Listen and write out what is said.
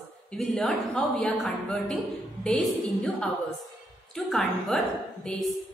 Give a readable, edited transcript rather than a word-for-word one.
We will learn how we are converting days into hours. To convert days.